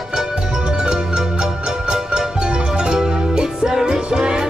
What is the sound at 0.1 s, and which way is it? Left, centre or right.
Music, right.